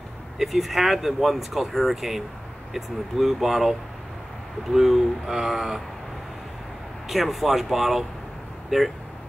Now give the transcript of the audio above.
If you've had the one that's called Hurricane, it's in the blue bottle, the blue camouflage bottle. There.